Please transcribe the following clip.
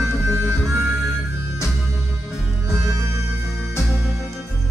(no speech)